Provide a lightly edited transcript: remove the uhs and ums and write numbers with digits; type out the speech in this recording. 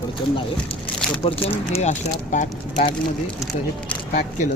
सफरचंद आहे. सफरचंद हे अशा बॅगमध्ये इथं हे पॅक केलं.